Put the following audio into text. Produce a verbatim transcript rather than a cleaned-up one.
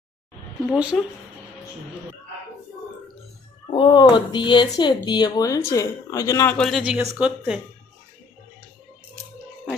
বসো। ও দিয়েছে, দিয়ে বলছে, ওই জন্য আমাকে বলছে জিজ্ঞেস করতে।